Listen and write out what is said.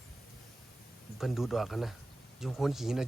เพิ่นดูดออกกันนะอยู่โคนขี้หิน